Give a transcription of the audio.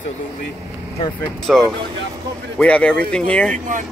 Absolutely perfect. So we have everything here.